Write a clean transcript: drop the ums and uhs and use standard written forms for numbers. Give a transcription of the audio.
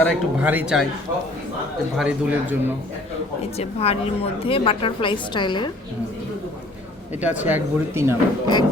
তারা একটু ভারী চায়, যে ভারী দুলের জন্য। এই যে ভারীর মধ্যে বাটারফ্লাই স্টাইলের। এটা আছে 1 ভরি 3 আনা। 1।